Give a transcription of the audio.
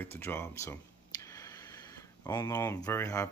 The job. So all in all, I'm very happy.